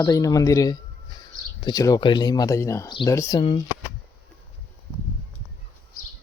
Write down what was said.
માતાજીના મંદિરે. તો ચલો કરી લઈએ માતાજીના દર્શન.